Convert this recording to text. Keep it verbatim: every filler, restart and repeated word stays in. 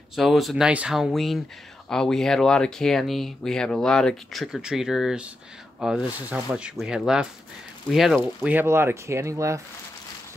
So it was a nice Halloween. Uh, we had a lot of candy. We had a lot of trick-or-treaters. Uh, this is how much we had left. We had a we have a lot of candy left.